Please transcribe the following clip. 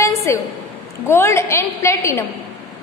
Expensive gold and platinum.